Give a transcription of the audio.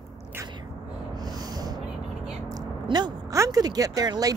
Come here. You want to do it again? No, I'm going to get there and lay